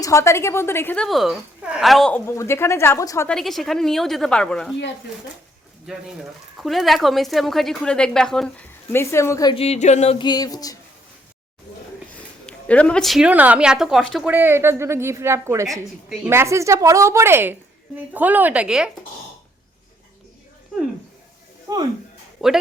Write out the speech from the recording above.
6 তারিখে পর্যন্ত রেখে দেবো, আর যেখানে যাবো 6 তারিখে সেখানে নিয়েও যেতে পারবো না। কি আছে ওটা? জানি না। খুলে দেখো, মিস্টার মুখার্জি খুলে দেখবে এখন মিস্টার মুখার্জির জন্য গিফট। এরকম ভাবে ছিল না, আমি এত কষ্ট করে এটার জন্য গিফট র্যাপ করেছি। মেসেজটা পড়ো ওপরে, খোলো এটাকে। ওটা।